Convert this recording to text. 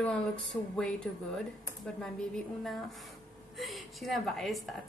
Everyone looks way too good, but my baby Una, she's not biased that.